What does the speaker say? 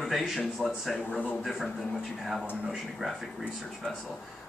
Motivations, let's say, were a little different than what you'd have on an oceanographic research vessel.